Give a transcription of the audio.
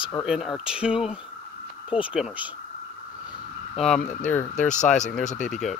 Are in our two pole skimmers. They're sizing. There's a baby goat.